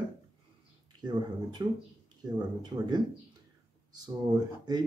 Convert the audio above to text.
Here we have a 2, here we have a 2 again. So 8.